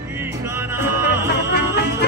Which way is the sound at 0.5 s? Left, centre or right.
Centre.